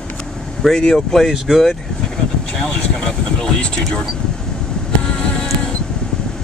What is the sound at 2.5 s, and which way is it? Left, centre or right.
Speech, left.